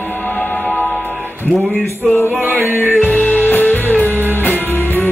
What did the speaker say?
Muisto vain.